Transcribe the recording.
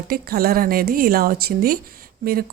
Colour అనేది ఇలా వచ్చింది. మీరు.